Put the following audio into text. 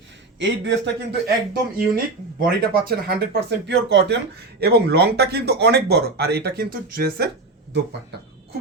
এই ড্রেসটা কিন্তু একদম ইউনিক, বডিটা পাচ্ছেন 100% পিওর কটন এবং লংটা কিন্তু অনেক বড়। আর এটা কিন্তু ড্রেসের দোপাট্টা। খুব।